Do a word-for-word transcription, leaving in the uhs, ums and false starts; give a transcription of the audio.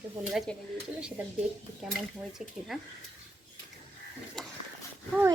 ফুল গাছ এনে দিয়েছিল, সেটা দেখতে কেমন হয়েছে কিনা। ও।